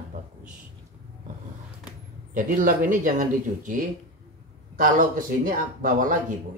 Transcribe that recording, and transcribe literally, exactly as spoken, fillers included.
Bagus. Jadi lap ini jangan dicuci. Kalau ke sini bawa lagi, Bu.